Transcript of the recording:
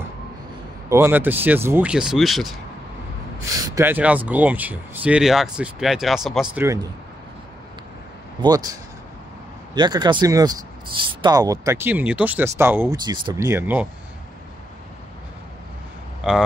Он это все звуки слышит в 5 раз громче, все реакции в 5 раз обостреннее. Вот. Я как раз именно стал вот таким, не то что я стал аутистом, не, но...